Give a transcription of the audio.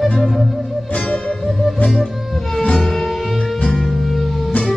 (no speech)